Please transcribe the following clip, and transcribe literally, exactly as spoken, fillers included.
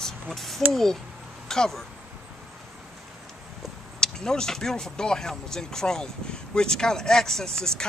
With full cover. Notice the beautiful door handles in chrome, which kind of accents this.